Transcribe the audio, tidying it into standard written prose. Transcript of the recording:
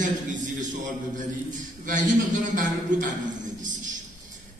نتونید زیر سوال ببرید و یه مقدارم رو برنامه نویسیش.